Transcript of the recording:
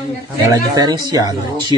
Ela é diferenciada, ó.